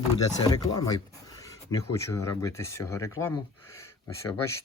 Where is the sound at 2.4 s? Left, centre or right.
Centre.